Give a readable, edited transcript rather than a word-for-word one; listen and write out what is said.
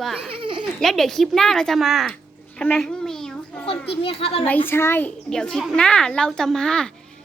แล้วเดี๋ยวคลิปหน้าเราจะมาทำไม แมวค่ะ คนกินไหมครับ ไม่ใช่ เดี๋ยวคลิปหน้าเราจะมา